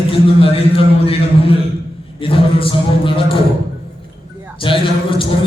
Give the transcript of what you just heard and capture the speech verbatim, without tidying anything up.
നരേന്ദ്രമോദിയുടെ മുന്നിൽ ഇതുപോലൊരു സംഭവം നടക്കുമോ? ചൈന.